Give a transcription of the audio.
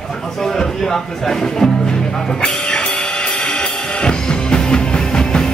Also, hier nach der Seite.